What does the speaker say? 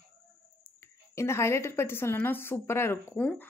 இந்த ஹைலைட்டர் பற்றி சொல்லணும்னா சூப்பராக இருக்கும்.